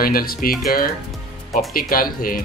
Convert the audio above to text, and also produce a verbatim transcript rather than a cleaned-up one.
External speaker, optical, eh,